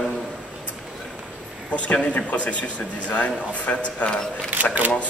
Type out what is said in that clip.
Pour ce qui en est du processus de design, en fait, ça commence.